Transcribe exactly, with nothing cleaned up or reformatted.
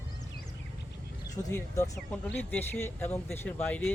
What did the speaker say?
শুধু দর্শক মণ্ডলী, দেশে এবং দেশের বাইরে।